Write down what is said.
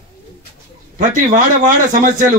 ప్రతి వాడ వాడ సమస్యలు.